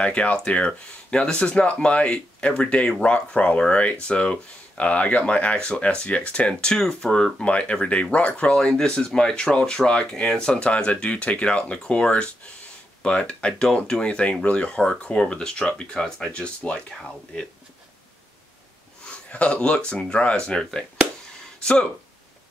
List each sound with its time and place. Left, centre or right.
0.0 s speech: left
19.0 s speech: left